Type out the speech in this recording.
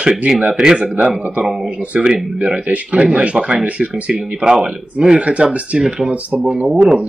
Длинный отрезок, да, на котором нужно все время набирать очки, ну или, по крайней мере, слишком сильно не проваливаться. Ну или хотя бы с теми, кто над тобой на уровне.